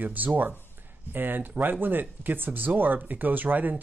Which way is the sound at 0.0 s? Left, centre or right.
Right.